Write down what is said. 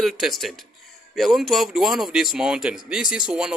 Tested. We are going to have one of these mountains. This is one